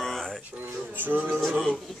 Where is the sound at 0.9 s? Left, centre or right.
Right.